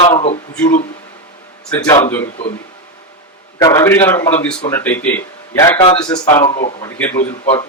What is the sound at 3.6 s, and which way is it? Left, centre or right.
A man's voice, centre.